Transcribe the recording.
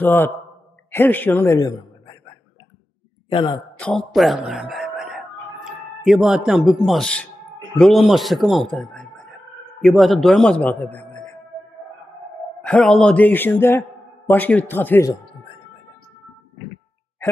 Her şey onu veriyor böyle böyle. Yani tatlı hayatlar böyle böyle. İbadetten bıkmaz. Yorulmaz, sıkılmaz böyle böyle. İbadete doymaz böyle böyle. Her Allah değiştiğinde başka bir tat verir böyle böyle.